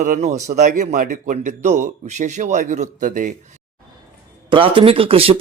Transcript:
ಹೊಸದಾಗಿ ಮಾಡಿಕೊಂಡಿದ್ದು ವಿಶೇಷವಾಗಿರುತ್ತದೆ. ಪ್ರಾಥಮಿಕ ಕೃಷಿ.